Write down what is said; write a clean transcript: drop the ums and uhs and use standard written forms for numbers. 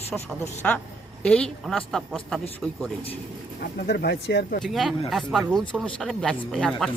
সদস্যা এই অনাস্থা প্রস্তাবে সই করেছি। আপনাদের vice chairperson as per rules অনুসারে ভাইস চেয়ারপারসন।